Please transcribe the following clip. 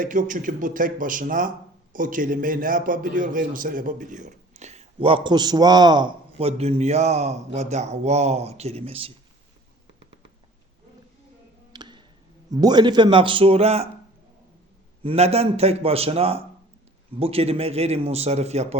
Yok çünkü bu tek başına o kelimeyi ne yapabiliyor? Gayrimusarrif yapabiliyor. Ve kusva ve dünya ve da'va kelimesi. Bu elif-i maksura neden tek başına bu kelimeyi gayrimunsarif yapabiliyor?